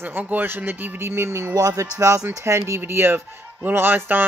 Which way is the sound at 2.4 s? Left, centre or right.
Right.